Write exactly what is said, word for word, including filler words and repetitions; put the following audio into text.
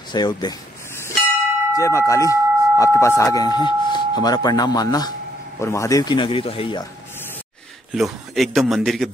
सहयोग दे। जय माँ काली, आपके पास आ गए हैं, हमारा प्रणाम मानना। और महादेव की नगरी तो है ही यार। लो एकदम मंदिर के।